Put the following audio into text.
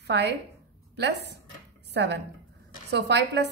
5 plus 7. So 5 plus